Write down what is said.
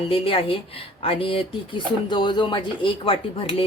आणलेली आहे आणि ती किसून जवळजवळ माझी एक वाटी भरलेली.